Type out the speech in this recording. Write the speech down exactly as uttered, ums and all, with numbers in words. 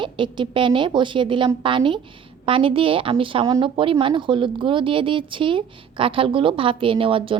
একটি প্যানে বসিয়ে দিলাম পানি। পানি দিয়ে আমি সামান্য পরিমাণ হলুদ গুঁড়ো দিয়ে দিচ্ছি কাঁঠালগুলো ভাপিয়ে নেওয়ার জন্য।